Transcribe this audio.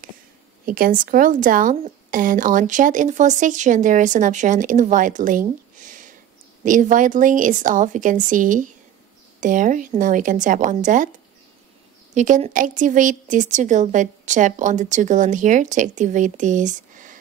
You can scroll down, and on chat info section there is an option invite link. The invite link is off, you can see there. Now you can tap on that. You can activate this toggle by tap on the toggle on here to activate this.